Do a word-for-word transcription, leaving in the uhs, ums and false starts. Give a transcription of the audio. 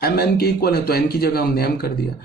M N के equal है तो एन की जगह हमने एम कर दिया।